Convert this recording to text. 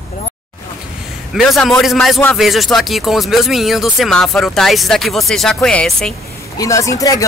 Meus amores, mais uma vez eu estou aqui com os meus meninos do semáforo, tá? Esses daqui vocês já conhecem. E nós entregamos.